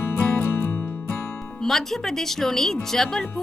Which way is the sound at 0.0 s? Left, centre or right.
Left.